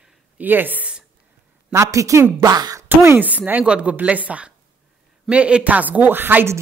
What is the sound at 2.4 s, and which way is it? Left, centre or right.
Speech, right.